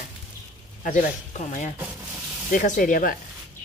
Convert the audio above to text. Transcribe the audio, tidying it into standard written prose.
Aje bas, kong maya. Je khase riaba.